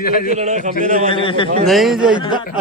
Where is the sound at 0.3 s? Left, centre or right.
Centre.